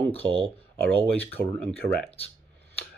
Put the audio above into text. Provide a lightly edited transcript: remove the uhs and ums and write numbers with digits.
On-Call are always current and correct.